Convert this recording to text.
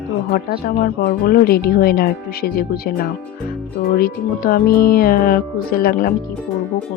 তো হঠাৎ আমার বর বললো রেডি হয়ে নাও, একটু সেজে গুজে নাও। তো রীতিমতো আমি খুঁজতে লাগলাম কি পরবো, কোন।